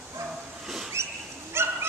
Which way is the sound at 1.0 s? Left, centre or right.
Right.